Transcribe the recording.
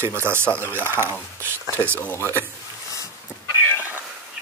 See my dad sat there with that hat on, just takes it all away.